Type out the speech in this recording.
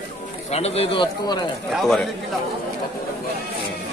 ಸಣ್ಣದು ಇದು 10.5. 10.5.